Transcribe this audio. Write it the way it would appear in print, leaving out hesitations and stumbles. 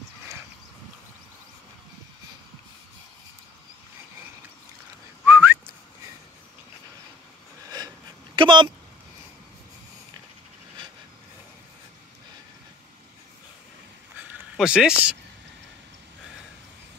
Come on. What's this?